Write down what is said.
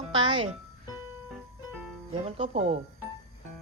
ไป เดี๋ยวมันก็โผล่